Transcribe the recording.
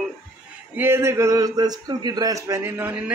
ये देखो दोस्तों, स्कूल की ड्रेस पहनी नोनी ने।